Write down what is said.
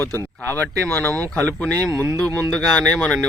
కాబట్టి మనము కలుపుని ముందుగానే మనం.